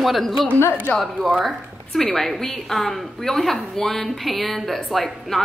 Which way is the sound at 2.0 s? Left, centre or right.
Centre.